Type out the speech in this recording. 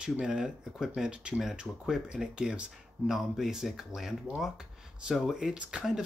2 mana equipment, 2 mana to equip, and it gives non-basic landwalk. So it's kind of